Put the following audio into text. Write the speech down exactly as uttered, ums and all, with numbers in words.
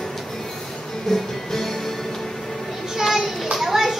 Причалили, давай.